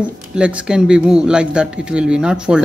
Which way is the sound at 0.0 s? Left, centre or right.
Centre.